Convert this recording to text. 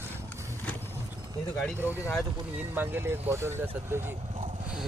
नाही तर गाडीत राहू दे, काय तर कोणी येईन मागेल एक बॉटल त्या सध्याची.